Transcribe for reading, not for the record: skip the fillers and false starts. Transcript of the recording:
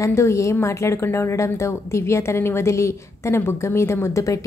నందు ఏం మాట్లాడకుండా ఉండడంతో దివ్య తనని వదిలి తన బుగ్గ మీద ముద్దు పెట్టి.